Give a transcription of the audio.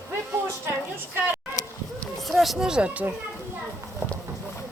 Wypuszczam już karę. Straszne rzeczy.